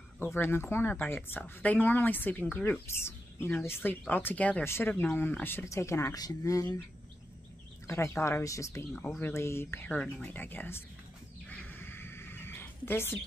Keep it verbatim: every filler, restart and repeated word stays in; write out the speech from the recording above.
over in the corner by itself. They normally sleep in groups. You know, they sleep all together. Should have known. I should have taken action then. But I thought I was just being overly paranoid, I guess. This